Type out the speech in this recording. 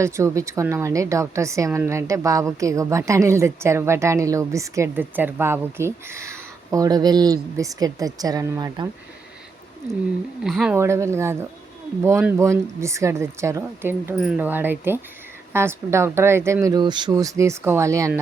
చూపించుకున్నామండి. Doctors ఏమన్నారంటే బాబుకి ఇగో బఠానీలు తెచ్చారు, బఠానీలు బిస్కెట్ తెచ్చారు బాబుకి. ఓడోబెల్ బిస్కెట్ తెచ్చారనమాట. ఓడోబెల్ కాదు, bone bone biscuit తెచ్చారు. తింటుండు వాడైతే. డాక్టర్ అయితే మీరు షూస్ తీసుకోవాలి అన్నారు.